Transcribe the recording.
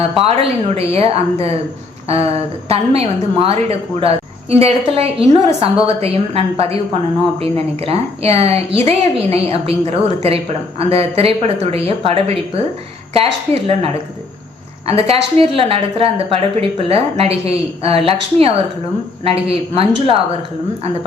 பாடலினுடைய அந்த தன்மை வந்து மாறிடக்கூடாது. இந்த இடத்துல இன்னொரு சம்பவத்தையும் நான் பதிவு பண்ணணும் அப்படின்னு நினைக்கிறேன். இதய வீணை அப்படிங்கிற ஒரு திரைப்படம், அந்த திரைப்படத்துடைய படப்பிடிப்பு காஷ்மீரில் நடக்குது. அந்த காஷ்மீரில் நடக்கிற அந்த படப்பிடிப்பில் நடிகை லக்ஷ்மி அவர்களும் நடிகை மஞ்சுளா அவர்களும் அந்த